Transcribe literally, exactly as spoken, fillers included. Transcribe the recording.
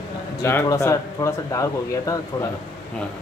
जी, थोड़ा सा थोड़ा सा डार्क हो गया था थोड़ा। हाँ।